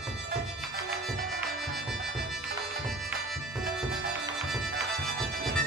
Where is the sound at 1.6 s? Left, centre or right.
Centre.